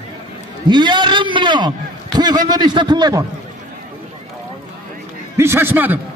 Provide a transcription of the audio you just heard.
500 million. To'yxonada nechta tilla bor? Men shoshmadim.